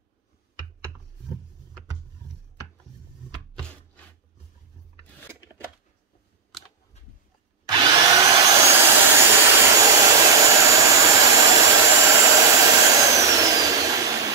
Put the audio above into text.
(no speech)